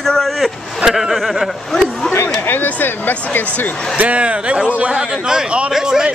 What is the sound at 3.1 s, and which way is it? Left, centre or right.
Speech, left.